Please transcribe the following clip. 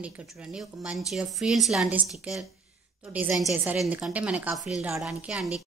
ఇక్కడ చూడండి, ఒక మంచిగా ఫీల్డ్స్ లాంటి స్టిక్కర్తో డిజైన్ చేశారు, ఎందుకంటే మనకు ఆ ఫీల్ రావడానికి. అండ్.